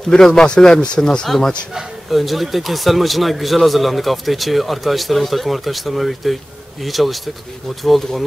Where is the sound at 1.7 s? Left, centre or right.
Centre.